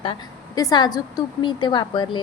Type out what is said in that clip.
इथे साजूक तूप मी इथे वापरले.